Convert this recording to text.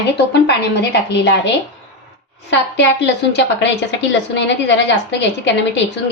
आहे तो पण पाण्यामध्ये टाकलेला आहे. 7 ते 8 लसूणच्या पाकळ्या, याच्यासाठी लसूण आहे ना ती जरा जास्त घ्यायची, त्यांना मी ठेचून.